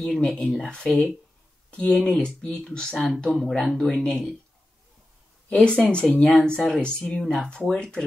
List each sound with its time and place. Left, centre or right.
0.0 s speech: centre
2.0 s speech: centre
5.5 s speech: centre